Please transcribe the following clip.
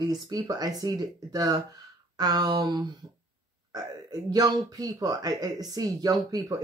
These people. I see the young people. I see young people.